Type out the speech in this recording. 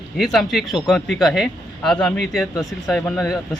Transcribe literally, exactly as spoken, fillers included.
हीच आमची एक शोकांतिका आहे. आज आम्ही इथे तहसील साहेबांना.